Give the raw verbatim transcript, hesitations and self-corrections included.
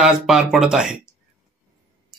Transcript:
आज पार पडत आहे.